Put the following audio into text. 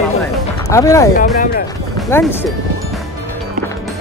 危ない。危ない危ない。何してる？